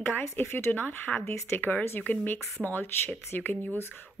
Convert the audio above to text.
Guys, if you do not have these stickers, you can make small chits. You can use